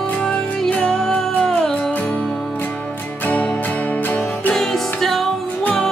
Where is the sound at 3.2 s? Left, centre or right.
Centre.